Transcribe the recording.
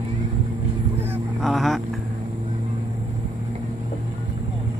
เอาละฮะ